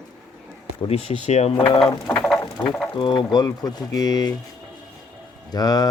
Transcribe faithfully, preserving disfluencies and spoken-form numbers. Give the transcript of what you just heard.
পরিশেষে আমরা উক্ত গল্প থেকে যা।